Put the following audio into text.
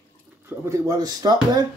I didn't want to stop then.